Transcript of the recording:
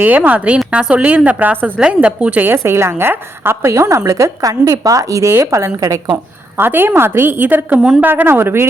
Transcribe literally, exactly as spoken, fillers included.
மாதிரி நான் சொல்லியிருந்த ப்ராசஸில் இந்த பூஜையை செய்யலாங்க. அப்பையும் நம்மளுக்கு கண்டிப்பாக இதே பலன் கிடைக்கும். அதே மாதிரி இதற்கு முன்பாக நான் ஒரு வீடியோ.